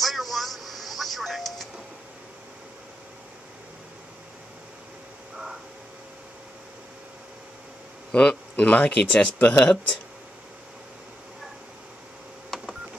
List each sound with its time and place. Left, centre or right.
0.0 s music: centre
8.1 s a man's voice: left
12.5 s telephone dialing: centre